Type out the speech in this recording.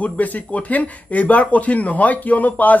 বহুত বেছি কঠিন, এইবাৰ কঠিন নহয়, কিয়নো 5